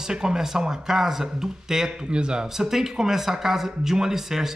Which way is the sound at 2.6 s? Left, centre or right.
Centre.